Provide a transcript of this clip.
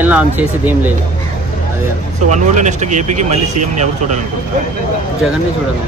ఆమె చేసేది ఏం లేదు. అదే. సో వన్ వర్డ్లో నెక్స్ట్ ఏపీకి మళ్ళీ సీఎంని ఎవరు చూడాలనుకుంటున్నారు? జగన్ని చూడాలి.